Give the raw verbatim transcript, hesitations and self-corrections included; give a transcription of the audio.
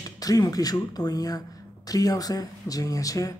Three મૂકીશું તો અહીંયા થ્રી આવશે, જે અહીંયા છે.